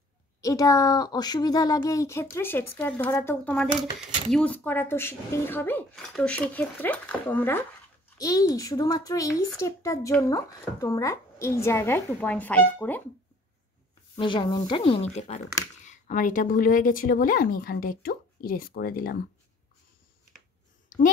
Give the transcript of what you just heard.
এটা অসুবিধা লাগে এই ক্ষেত্রে, সেট স্কোয়ার ধরা তো তোমাদের ইউজ করা তো শিখতেই হবে। তো সেক্ষেত্রে তোমরা এই শুধুমাত্র এই স্টেপটার জন্য তোমরা এই জায়গায় 2.5 করে মেজারমেন্টটা নিয়ে নিতে পারো। আমার এটা ভুল হয়ে গেছিলো বলে আমি এখানটা একটু ইরেজ করে দিলাম।